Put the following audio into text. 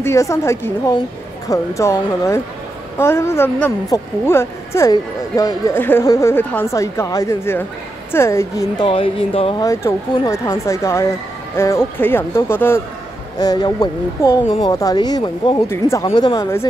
啲啊，身體健康強壯係咪？啊，咁唔復古嘅，即係又去嘆世界，知唔知啊？即係現代可以做官去嘆世界啊！屋企人都覺得有榮光咁喎，但係你呢啲榮光好短暫嘅啫嘛，係咪先？